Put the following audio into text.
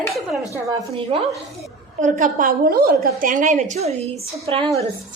இப்போ நம்ம stove off பண்ணிடுவோம். ஒரு கப் அவலும் ஒரு கப் தேங்காய் வச்சு ஒரு சூப்பரான ஒரு